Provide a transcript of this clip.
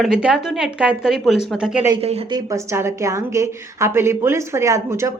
વિદ્યાર્થીઓની અટકાયત કરી પોલીસ મથકે લઈ ગઈ હતી. બસ ચાલકે આ અંગે આપેલી પોલીસ ફરિયાદ મુજબ.